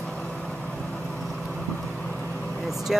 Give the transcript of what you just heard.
It's